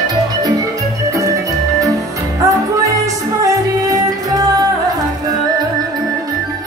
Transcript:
Acum ești, mărie dragă.